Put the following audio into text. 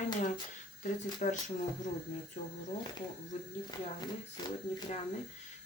31 грудня цього року в Дніпряни, село Дніпряни.